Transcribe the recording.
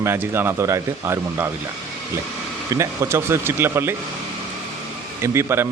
Magic കാണാത്തവരായിട്ട് ആരും ഉണ്ടാവില്ല അല്ലേ. പിന്നെ കൊച്ചൗസേപ്പ് ചിറ്റിലപ്പള്ളി, MP.